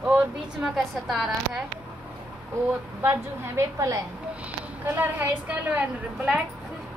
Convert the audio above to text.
और बीच में का सितारा है और बाजू है वे प्लेन। कलर है इसका लेवेंडर ब्लैक।